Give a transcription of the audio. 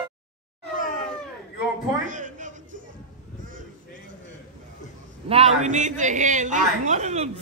You on point? Now we need to hear at least one of them.